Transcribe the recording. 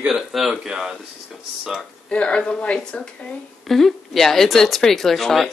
You gotta. Oh god, this is gonna suck. Yeah, are the lights okay? Mm-hmm. Yeah, it's pretty clear shot.